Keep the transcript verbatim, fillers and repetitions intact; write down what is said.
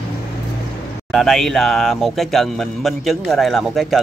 Là đây là một cái cần mình minh chứng ở đây là một cái cần.